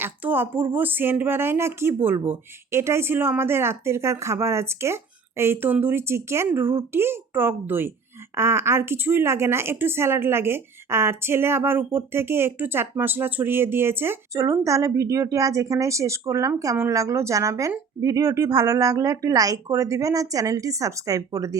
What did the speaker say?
এত অপূর্ব সেন্ট বেড়ায় না কি বলবো। এটাই ছিল আমাদের রাত্রেরকার খাবার আজকে, এই তন্দুরি চিকেন, রুটি, টক দই। আর কিছুই লাগে না, একটু স্যালাড লাগে। আর ছেলে আবার উপর থেকে একটু চাট মশলা ছড়িয়ে দিয়েছে। চলুন তাহলে ভিডিওটি আজ এখানেই শেষ করলাম। কেমন লাগলো জানাবেন। ভিডিওটি ভালো লাগলে একটি লাইক করে দিবেন আর চ্যানেলটি সাবস্ক্রাইব করে দিন।